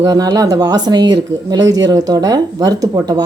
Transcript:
அதனால் அந்த வாசனையும் இருக்குது. மிளகு ஜீரகத்தோட வறுத்து போட்ட.